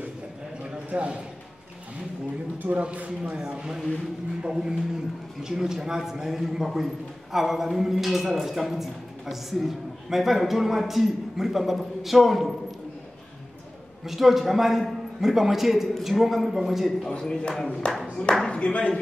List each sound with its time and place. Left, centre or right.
0.7 s clip-clop: right
2.8 s speech: right
3.3 s a man's voice: centre
14.0 s a man's voice: centre
17.1 s speech: centre